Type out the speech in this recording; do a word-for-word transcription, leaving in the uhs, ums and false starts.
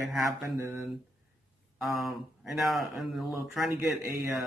It happened, and then um, right now I'm a little trying to get a. Uh,